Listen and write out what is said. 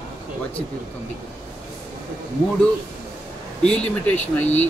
వచ్చి తీరుతుంది. 3, డీలిమిటేషన్ అయ్యి.